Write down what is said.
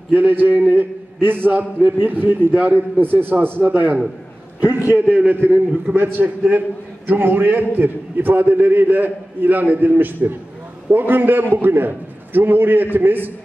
Geleceğini bizzat ve bilfiil idare etmesi esasına dayanır. Türkiye Devleti'nin hükümet şekli Cumhuriyettir ifadeleriyle ilan edilmiştir. O günden bugüne Cumhuriyetimiz